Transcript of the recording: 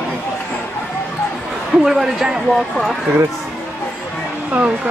What about a giant wall clock? Look at this. Oh god.